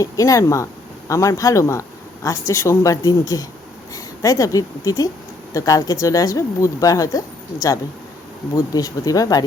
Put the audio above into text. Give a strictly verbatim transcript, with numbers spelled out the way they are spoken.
এনার মা, আমার ভালো মা, আসছে সোমবার দিনকে, তাই তো তিথি? তো কালকে চলে আসবে, বুধবার হয়তো যাবে, বুধ বৃহস্পতিবার বাড়ি।